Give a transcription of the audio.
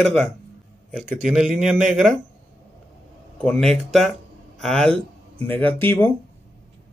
El que tiene línea negra conecta al negativo.